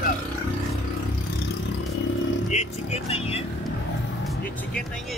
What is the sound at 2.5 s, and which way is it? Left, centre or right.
Speech, left.